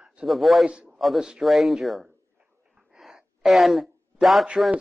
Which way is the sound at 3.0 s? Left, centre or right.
Centre.